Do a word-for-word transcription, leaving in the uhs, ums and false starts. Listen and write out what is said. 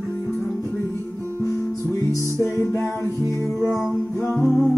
Incomplete. So we stay down here on.